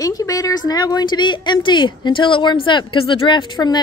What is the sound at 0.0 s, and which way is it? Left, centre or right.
A woman's voice, left.